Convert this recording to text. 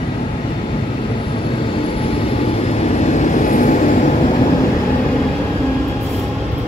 (no speech)